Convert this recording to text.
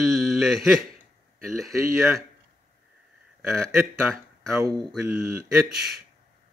ه اللي هي eta أو ال H.